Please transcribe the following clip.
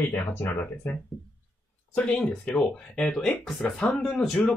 0.8になるだけですね。それでいいんですけど、x が3分の16。